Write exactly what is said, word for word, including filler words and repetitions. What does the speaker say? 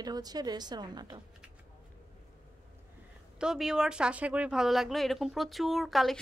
এটা হচ্ছে ড্রেসের ওড়নাটা। তো ভিউয়ার্স, আশা করি ভালো লাগলো। এরকম প্রচুর কালেকশন।